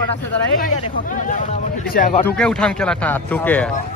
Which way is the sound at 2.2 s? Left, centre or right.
Centre.